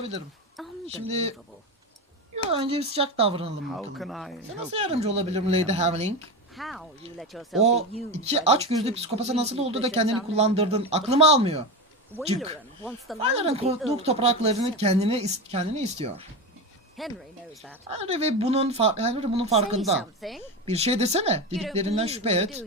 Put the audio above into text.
Bilirim. Şimdi yo, önce bir sıcak davranalım bakalım. Size nasıl yardımcı olabilirim Lady Hamling? O iki aç gözlü psikopata nasıl oldu da kendini kullandırdın? Aklımı almıyor. Cık. Waleran kontluk topraklarını kendine istiyor. Henry bunun farkında. Bir şey desene. Dediklerinden şüphe et.